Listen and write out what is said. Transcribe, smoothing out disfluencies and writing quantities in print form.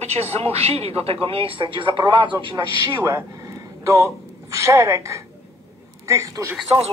Cię zmusili do tego miejsca, gdzie zaprowadzą cię na siłę do szereg tych, którzy chcą.